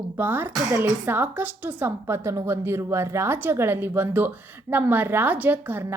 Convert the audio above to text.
ಭಾರತದಲ್ಲಿ ಸಾಕಷ್ಟು ಸಂಪತ್ತನ್ನು ಹೊಂದಿರುವ ರಾಜ್ಯಗಳಲ್ಲಿ ಒಂದು ನಮ್ಮ ರಾಜ್ಯ.